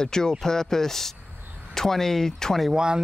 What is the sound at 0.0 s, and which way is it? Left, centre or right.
Speech, centre.